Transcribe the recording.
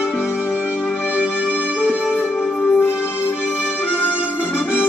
(no speech)